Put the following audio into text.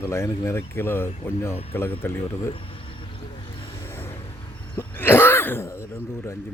இந்த லைனுக்கு நேராக கீழே கொஞ்சம் கிழக்கு தள்ளி வருது. அதுலேருந்து ஒரு 5